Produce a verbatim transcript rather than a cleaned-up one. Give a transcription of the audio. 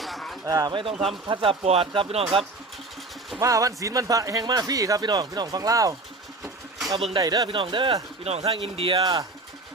อ่าไม่ต้องทำพาสปอร์ตครับพี่น้องครับ มาวันศีลวันพระแห่งมาฟรีครับพี่น้องพี่น้องฟังเล่าว มาเบิ่งได้เด้อพี่น้องเด้อพี่น้องทางอินเดีย